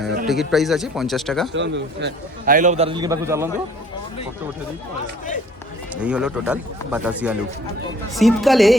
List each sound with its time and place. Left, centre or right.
0.3 s speech: centre
1.5 s a man's voice: right; by 3.5 s centre
6.0 s speech: centre